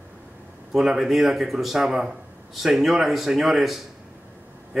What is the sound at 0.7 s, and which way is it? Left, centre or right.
A man's voice, centre.